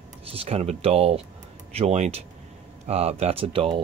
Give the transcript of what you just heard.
This is kind of a dull joint. That's a dull